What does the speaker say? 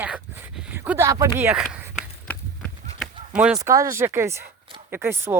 Куда побіг? Може, скажеш якесь слово?